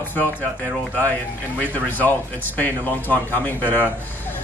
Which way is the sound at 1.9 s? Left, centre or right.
Left.